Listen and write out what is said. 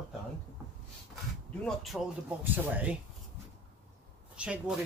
Do not throw the box away. Check what